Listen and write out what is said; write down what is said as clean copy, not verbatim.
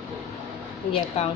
Bây giờ còn.